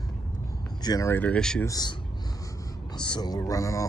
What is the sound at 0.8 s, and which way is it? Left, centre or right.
Speech, centre.